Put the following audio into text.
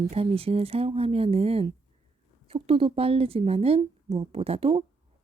인타미신을 사용하면은 속도도 빠르지만은 무엇보다도